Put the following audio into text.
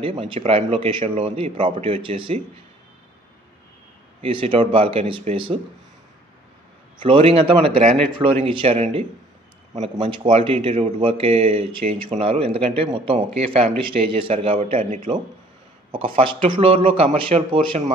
మంచి ప్రైమ్ లొకేషన్లో ఉంది ఈ ప్రాపర్టీ వచ్చేసి. ఈ sit-out balcony space, flooring అంతా మన గ్రానైట్ ఫ్లోరింగ్ ఇచ్చారండి. మనకు మంచి quality interior wood వర్కే చేయించుకున్నారు. ఎందుకంటే మొత్తం ఒకే ఫ్యామిలీ స్టే చేశారు కాబట్టి అన్నిట్లో. ఒక ఫస్ట్ ఫ్లోర్లో కమర్షియల్ పోర్షన్.